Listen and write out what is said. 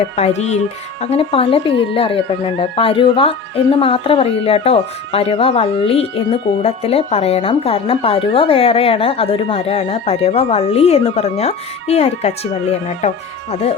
പരിയിൽ, അങ്ങനെ പല പേരിൽ അറിയപ്പെടുന്നുണ്ട്. പരുവ എന്ന് മാത്രം പറയില്ല കേട്ടോ, പരുവ വള്ളി എന്ന് കൂടത്തിൽ പറയണം. കാരണം പരുവ വേറെയാണ്, അതൊരു മരമാണ്. പരുവ വള്ളി എന്ന് പറഞ്ഞാൽ ഈ അരിക്കച്ചി വള്ളിയാണ് കേട്ടോ. അത്.